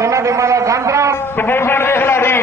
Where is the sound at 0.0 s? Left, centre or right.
Right.